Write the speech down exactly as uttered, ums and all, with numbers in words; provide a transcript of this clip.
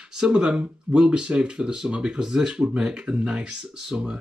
Some of them will be saved for the summer because this would make a nice summer.